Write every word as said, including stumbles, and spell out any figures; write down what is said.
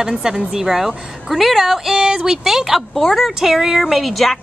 Seven seven zero. Granudo is, we think, a border terrier, maybe Jack.